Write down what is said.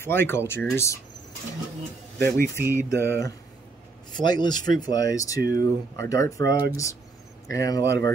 Fly cultures that we feed the flightless fruit flies to our dart frogs and a lot of our